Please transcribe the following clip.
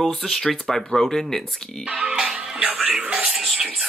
Rules the Streets by Broden Ninsky. Nobody rules the streets.